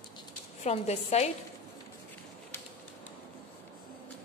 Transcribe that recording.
From this side.